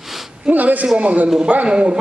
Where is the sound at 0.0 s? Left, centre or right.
Centre.